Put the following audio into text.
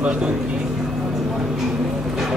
Mathuki.